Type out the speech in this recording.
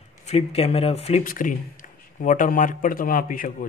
Flip camera, flip screen, watermark પણ તમે આપી શકો.